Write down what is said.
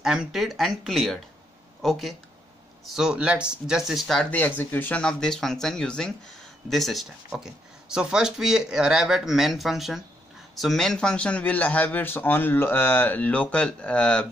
Emptied and cleared. Okay, so let's just start the execution of this function using this step. Okay, so first we arrive at main function. So main function will have its own local